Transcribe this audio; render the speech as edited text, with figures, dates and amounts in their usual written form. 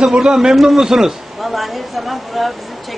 Buradan memnun musunuz? Vallahi her zaman bura bizim.